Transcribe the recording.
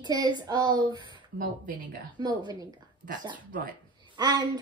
Liters of malt vinegar. Malt vinegar. That's right. And